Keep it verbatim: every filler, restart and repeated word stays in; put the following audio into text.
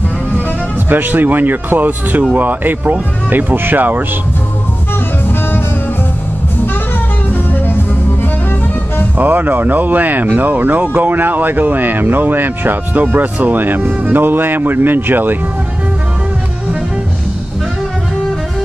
Especially when you're close to uh, April, April showers. Oh no, no lamb, no, no going out like a lamb, no lamb chops, no breast of lamb, no lamb with mint jelly.